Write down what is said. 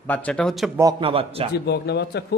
বাচ্চাটা হচ্ছে বকনা বাচ্চা। জি, বকনা বাচ্চা। খুব।